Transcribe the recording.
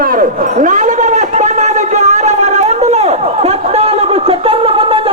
నాలుగవ స్థానానికి ఆరవ రౌండ్లో 14 సెకండ్లు ముందంజ.